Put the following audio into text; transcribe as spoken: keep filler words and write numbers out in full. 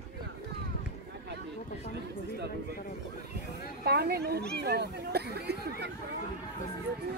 Paar Minuten noch.